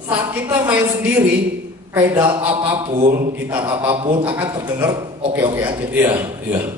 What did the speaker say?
Saat kita main sendiri, pedal apapun, gitar apapun akan terdengar oke-oke aja. Iya.